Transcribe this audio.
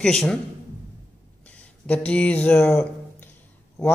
Equation, that is.